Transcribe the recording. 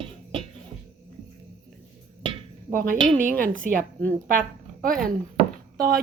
บอกให้อีหนิงอันเสียบปลั๊กเอ้ยอันต่อ